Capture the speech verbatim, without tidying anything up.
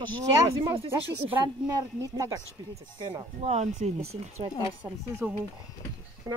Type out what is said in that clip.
Ja, das ist Brandner Mittagsspitze. Genau. Wahnsinn. Das sind zweitausend. Das ist so hoch.